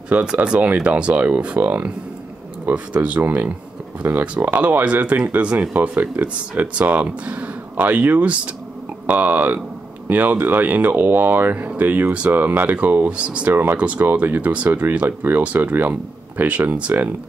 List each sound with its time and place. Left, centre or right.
0.1 s speech: centre
0.4 s speech: right
1.6 s speech: right
2.7 s speech: right
13.1 s speech: right
13.5 s speech: right